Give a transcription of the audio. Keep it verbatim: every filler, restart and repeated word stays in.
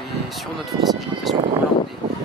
Sur notre force. J'ai l'impression qu'on voilà, on est,